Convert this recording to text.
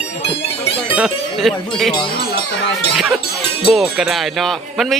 โบกก็ได้เนาะมันไม่